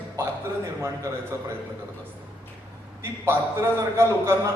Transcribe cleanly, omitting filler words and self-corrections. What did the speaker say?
पात्र निर्माण करायचा प्रयत्न करत असतात. ती पात्र जर का लोकांना